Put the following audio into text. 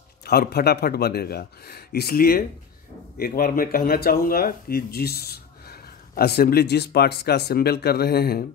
और फटाफट बनेगा। इसलिए एक बार मैं कहना चाहूँगा कि जिस पार्ट्स का असेंबल कर रहे हैं।